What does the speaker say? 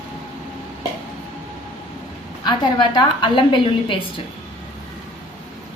ఆ తర్వాత అల్లం వెల్లుల్లి పేస్ట్.